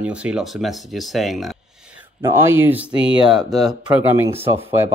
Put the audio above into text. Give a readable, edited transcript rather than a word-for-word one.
You'll see lots of messages saying that. Now I use the programming software.